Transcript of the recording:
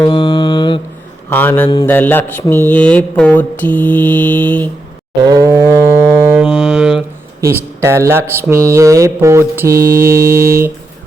ஆனந்த லக்ஷ்மியே போற்றி. ஓம் இஷ்டலக்ஷ்மியே போற்றி.